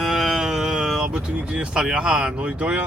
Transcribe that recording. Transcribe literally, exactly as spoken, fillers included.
Eee, oby tu nigdzie nie stali. Aha, no i dojazd.